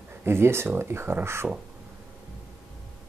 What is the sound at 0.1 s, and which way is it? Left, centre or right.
Speech, right.